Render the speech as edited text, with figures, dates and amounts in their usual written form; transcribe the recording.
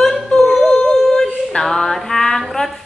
นปูนต่อทางรถ